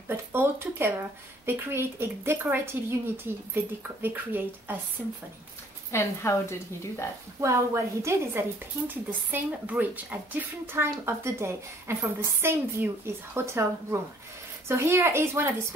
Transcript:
But all together, they create a decorative unity, they create a symphony. And how did he do that? Well, what he did is that he painted the same bridge at different time of the day and from the same view his hotel room. So here is one of his